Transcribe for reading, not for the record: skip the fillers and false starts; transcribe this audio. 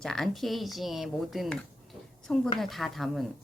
안티에이징의 모든 성분을 다 담은.